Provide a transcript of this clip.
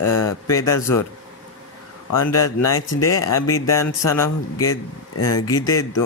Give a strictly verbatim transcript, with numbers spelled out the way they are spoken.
uh, Pedahzur. On the ninth day, Abidan son of Gideoni.